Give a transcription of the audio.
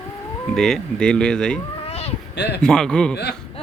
দে দে, লয়ে যাই। মাগু।